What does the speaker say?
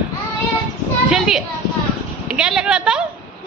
जल्दी। क्या लग रहा था?